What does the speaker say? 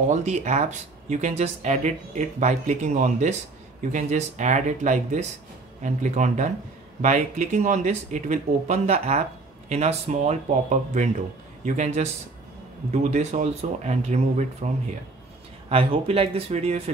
All the apps, you can just edit it by clicking on this. You can just add it like this and click on done. By clicking on this, it will open the app in a small pop-up window. You can just do this also and remove it from here. I hope you like this video. If you